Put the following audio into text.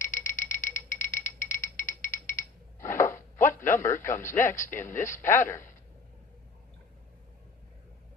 What number comes next in this pattern?